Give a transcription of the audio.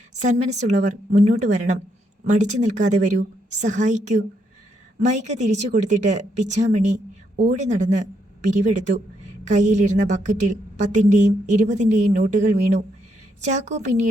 സന്മനസ്സുള്ളവർ മുന്നോട്ട് വരണം. മടിച്ചു നിൽക്കാതെ വരൂ, സഹായിക്കൂ. മൈക്ക് തിരിച്ചു കൊടുത്തിട്ട് പിച്ചാമണി ഓടി നടന്ന് പിരിവെടുത്തു. കയ്യിലിരുന്ന ബക്കറ്റിൽ 10-ന്റെയും 20-ന്റെയും നോട്ടുകൾ വീണു. ചാക്കോ പിന്നീട്.